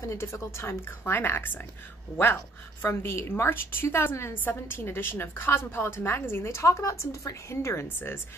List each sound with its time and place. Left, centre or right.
0.0 s a woman's voice: left
2.8 s a woman's voice: left